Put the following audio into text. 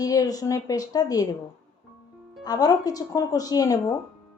জিরে রসুনের পেস্টটা দিয়ে দেব। আবারও কিছুক্ষণ কষিয়ে নেব।